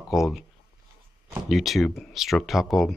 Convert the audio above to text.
Gold, YouTube stroke Topgold.